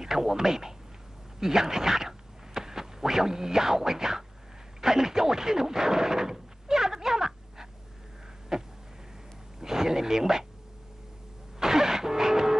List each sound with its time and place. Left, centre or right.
0.0 s speech: centre
4.8 s a sound: centre
9.6 s speech: centre
11.6 s music: centre